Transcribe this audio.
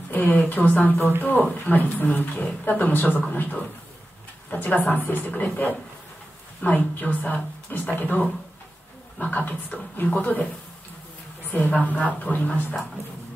共産党と、立民系、あと無所属の人たちが賛成してくれて、1票差でしたけど、可決ということで請願が通りました。